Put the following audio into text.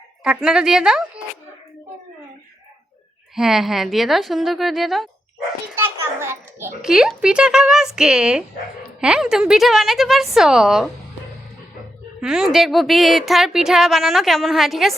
ঢাকনাটা দিয়ে দাও। হ্যাঁ হ্যাঁ, দিয়ে দাও, সুন্দর করে দিয়ে দাও। কি পিঠা খাবো আজকে? হ্যাঁ, তুমি পিঠা বানাইতে পারছো? দেখবো পিঠা বানানো কেমন হয়, ঠিক আছে?